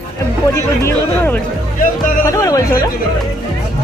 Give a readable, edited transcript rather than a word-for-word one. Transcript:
প্রদীপ দিয়ে কত করে বলছে? কত করে বলছে ওগুলো?